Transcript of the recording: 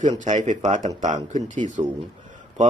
รื่องใช้ไฟฟ้าต่างๆ ขึ้นที่สูง พร้อม